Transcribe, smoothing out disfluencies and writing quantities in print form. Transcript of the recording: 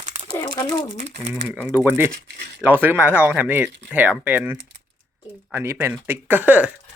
แถมขนม ลองดูกันดิ เราซื้อมาเพื่อเอาของแถมนี่ แถมเป็น อันนี้เป็นติ๊กเกอร์